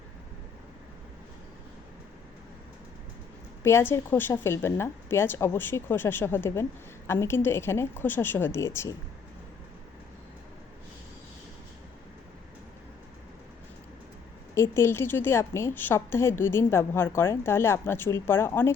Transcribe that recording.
পেঁয়াজের খোসা ফেলবেন না, পেঁয়াজ অবশ্যই খোসাসহ দেবেন। আমি কিন্তু এখানে খোসাসহ দিয়েছি। এই তেলটি যদি আপনি সপ্তাহে 2 দিন ব্যবহার করেন তাহলে আপনার চুল পড়া অনেক।